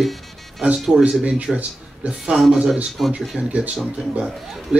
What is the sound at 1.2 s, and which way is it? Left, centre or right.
Speech, right.